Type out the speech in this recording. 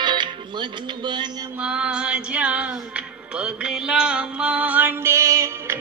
મધુબનમાં જ્યાં પગલા માંડે.